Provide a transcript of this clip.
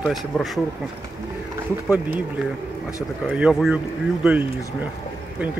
Тасе брошюрку. Тут по Библии. Ася такая, я в иудаизме. Они.